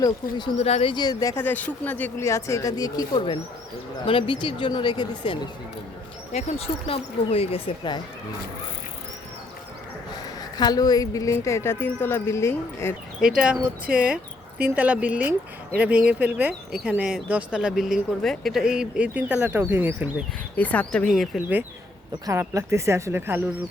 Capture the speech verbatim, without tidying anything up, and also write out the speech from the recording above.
খুবই সুন্দর। আর এই যে দেখা যায় শুকনা যেগুলি আছে, এটা দিয়ে কি করবেন? মানে বিচির জন্য রেখে দিছেন? এখন শুকনা হয়ে গেছে প্রায়। খালু, এই বিল্ডিংটা, এটা তিনতলা বিল্ডিং, এটা হচ্ছে তিনতলা বিল্ডিং, এটা ভেঙে ফেলবে, এখানে দশতলা বিল্ডিং করবে। এটা এই এই তিনতলাটাও ভেঙে ফেলবে, এই ছাদটা ভেঙে ফেলবে। তো খারাপ লাগতেছে আসলে খালুর।